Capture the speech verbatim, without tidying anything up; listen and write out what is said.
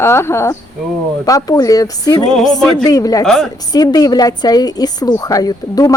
Ага. От. Папулі, всі, всі Свого маті- А? дивляться, всі дивляться і, і слухають. Думають,